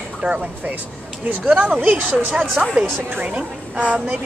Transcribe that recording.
Dartling face. He's good on a leash, so he's had some basic training. Maybe